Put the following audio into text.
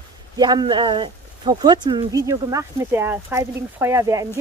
Wir haben vor kurzem ein Video gemacht mit der Freiwilligen Feuerwehr in